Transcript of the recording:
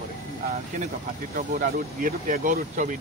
কেনেকুৱা ভাতৃত্ববোধ আৰু যিহেতু ত্যাগৰ উৎসৱ।